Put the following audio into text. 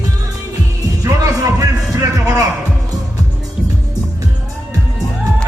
Вчора зробив з третього разу.